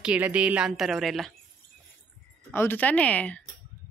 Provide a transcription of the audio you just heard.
ಕೇಳೋದೇ ಇಲ್ಲ ಅಂತಾರೆ ಅವರೆಲ್ಲ. ಹೌದು ತಾನೇ?